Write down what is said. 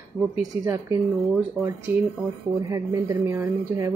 वो पीसीज आपके नोज़ और चिन और फोरहेड में दरमियान में जो है।